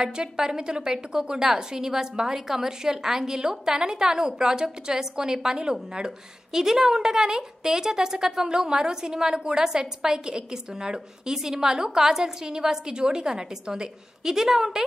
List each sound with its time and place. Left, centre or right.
0.0 s a woman's voice: centre